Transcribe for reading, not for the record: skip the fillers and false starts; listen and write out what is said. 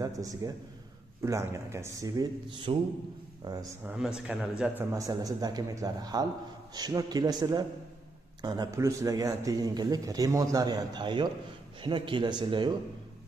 Kanalizatsiyasiga ulangan aka. Свет, suv, hammasi, kanalizatsiya masalasi, dokumentlari hal. Shuni kelasizlar, ana puli sizlarga yengillik, remontlari ham tayyor. Shuni kelasizlar-yu.